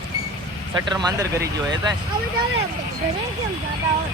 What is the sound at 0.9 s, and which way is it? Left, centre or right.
Speech, centre.